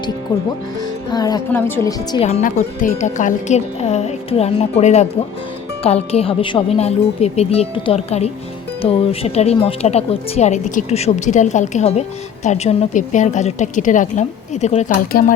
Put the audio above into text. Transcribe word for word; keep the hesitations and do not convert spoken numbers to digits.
ঠিক করব। আর এখন আমি চলে এসেছি রান্না করতে। এটা কালকের একটু রান্না করে রাখবো। কালকে হবে সবিন আলু পেঁপে দিয়ে একটু তরকারি, তো সেটারই মশলাটা করছি। আর এদিকে একটু সবজি ডাল কালকে হবে, তার জন্য পেঁপে আর গাজরটা কেটে রাখলাম। এতে করে কালকে আমার।